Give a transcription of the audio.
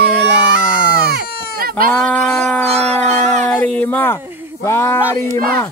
Farima, Farima.